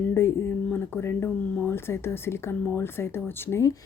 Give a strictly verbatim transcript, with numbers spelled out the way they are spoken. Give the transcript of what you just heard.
రెండు మనకు రెండు మౌల్స్ అయితే, సిలికాన్ మౌల్స్ అయితే వచ్చినాయి.